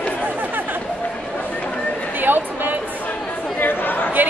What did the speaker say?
The ultimate. Getting